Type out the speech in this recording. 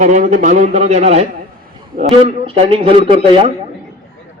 सर्वांना ते मानवंदना देणार आहेत. स्टँडिंग सॅल्यूट करता या.